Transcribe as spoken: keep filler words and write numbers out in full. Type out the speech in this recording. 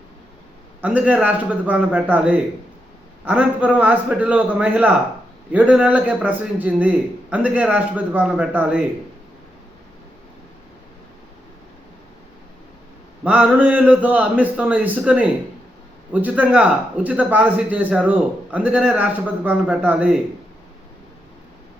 అందుకే రాష్ట్రపతి పాలన పెట్టాలి. అనంతపురం హాస్పిటల్లో ఒక మహిళ ఏడు నెలలకే ప్రసవించింది, అందుకే రాష్ట్రపతి పాలన పెట్టాలి. మా అనునయులతో అమ్మిస్తున్న ఇసుకని ఉచితంగా ఉచిత పాలసీ చేశారు, అందుకనే రాష్ట్రపతి పాలన పెట్టాలి.